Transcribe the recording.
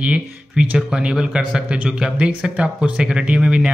ये फीचर को अनेबल कर सकते हैं, जो कि आप देख सकते हैं आपको सिक्योरिटी में भी नया।